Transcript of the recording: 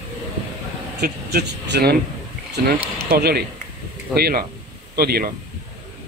这只能到这里，可以了，到底了。